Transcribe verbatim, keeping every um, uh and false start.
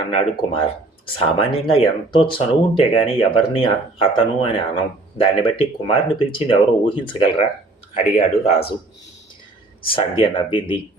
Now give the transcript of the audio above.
అన్నాడు కుమార్. సామాన్యంగా ఎంతో చనువు ఉంటే గానీ ఎవరిని అతను అని అనం. దాన్ని బట్టి కుమార్ని పిలిచింది ఎవరో ఊహించగలరా? అడిగాడు రాజు. సంధ్య నవ్వింది.